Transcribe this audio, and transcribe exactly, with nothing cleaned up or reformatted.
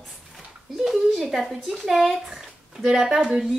Lily, j'ai ta petite lettre. De la part de Lily.